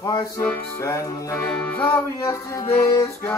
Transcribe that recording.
Why silks and linens of yesterday's gone.